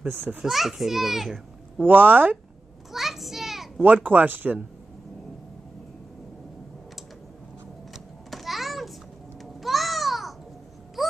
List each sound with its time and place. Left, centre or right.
0.1 s speech: right
0.4 s a child's voice: centre
1.8 s speech: right
2.9 s children playing: centre
3.8 s speech: right
7.9 s a sound: centre
9.4 s babbling: centre
11.0 s a sound: centre